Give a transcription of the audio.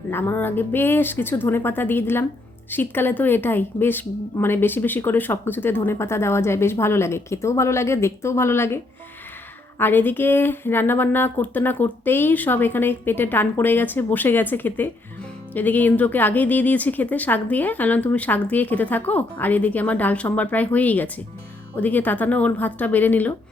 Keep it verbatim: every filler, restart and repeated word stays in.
নামানোর আগে বেশ কিছু ধনেপাতা দিয়ে দিলাম। শীতকালে তো এটাই বেশ, মানে বেশি বেশি করে সব কিছুতে ধনেপাতা দেওয়া যায়, বেশ ভালো লাগে, খেতেও ভালো লাগে, দেখতেও ভালো লাগে। আর এদিকে রান্নাবান্না করতে না করতেই সব এখানে পেটে টান পড়ে গেছে, বসে গেছে খেতে। এদিকে ইন্দ্রকে আগেই দিয়ে দিয়েছি খেতে শাক দিয়ে, বললাম তুমি শাক দিয়ে খেতে থাকো। আর এদিকে আমার ডাল সম্বার প্রায় হয়েই গেছে। ওদিকে তাতানো ওর ভাতটা বেড়ে নিল।